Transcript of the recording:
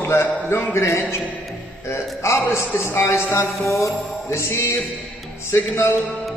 Long range. RSSI stand for Receive Signal.